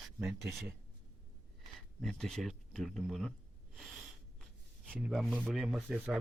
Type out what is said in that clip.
Menteşe. Menteşeye tutturdum bunu. Şimdi ben bunu buraya masaya sabit.